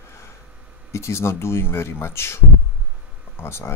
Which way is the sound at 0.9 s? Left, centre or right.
Left.